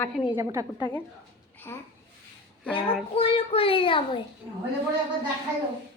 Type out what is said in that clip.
মাঠে নিয়ে যাবো ঠাকুরটাকে। হ্যাঁ, আর করে করে যাবে। হলে পরে একবার দেখাইও।